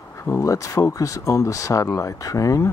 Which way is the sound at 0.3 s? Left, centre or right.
Left.